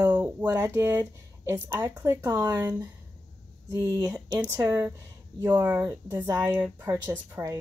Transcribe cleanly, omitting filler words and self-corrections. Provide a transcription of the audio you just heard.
So what I did is I click on the enter your desired purchase price.